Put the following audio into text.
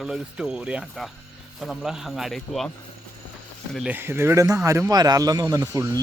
ഉള്ളൊരു സ്റ്റോറിയാണ് കേട്ടോ. അപ്പോൾ നമ്മൾ അങ്ങാടേക്ക് പോവാം. അല്ലേ, ഇതിവിടെ ഒന്നും ആരും വരാറില്ലെന്ന് തോന്നുന്നുണ്ട്. ഫുള്ള്.